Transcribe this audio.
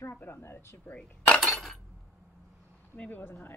Drop it on that, it should break. Maybe it wasn't high.